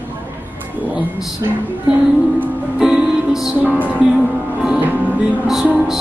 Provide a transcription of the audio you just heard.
還剩低幾多心跳，難免將。